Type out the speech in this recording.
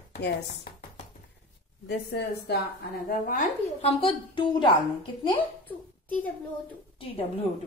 Yes. This is the another one. हमको 2 डालने, कितने? 2. TWO 2. TW2.